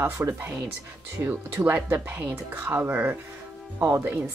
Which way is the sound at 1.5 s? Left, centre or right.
Right.